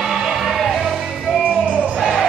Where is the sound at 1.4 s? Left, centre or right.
Right.